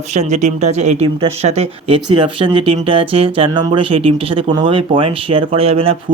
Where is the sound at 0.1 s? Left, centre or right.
Right.